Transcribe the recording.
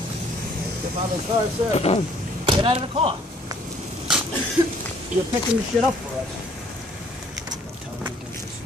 Step out of the car, sir. Get out of the car. You're picking the shit up for us. Don't tell him to do this.